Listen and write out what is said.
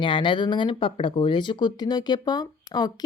ഞാനതൊന്നിങ്ങനെ പപ്പടക്കോല് വെച്ച് കുത്തി നോക്കിയപ്പോൾ ഓക്കെ.